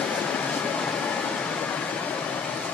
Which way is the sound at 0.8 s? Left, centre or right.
Left.